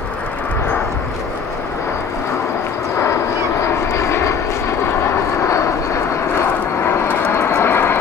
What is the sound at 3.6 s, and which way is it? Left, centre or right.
Vehicle, left.